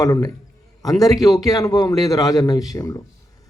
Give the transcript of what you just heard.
ఉన్నాయి. అందరికీ ఒకే అనుభవం లేదు రాజన్న విషయంలో.